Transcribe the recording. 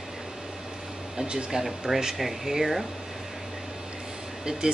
I just gotta brush her hair. But this